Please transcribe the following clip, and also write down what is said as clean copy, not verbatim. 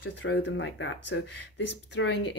To throw them like that. So this throwing it